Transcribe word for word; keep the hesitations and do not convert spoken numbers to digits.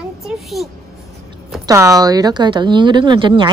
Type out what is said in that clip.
Trời đất ơi, tự nhiên cứ đứng lên trên nhảy.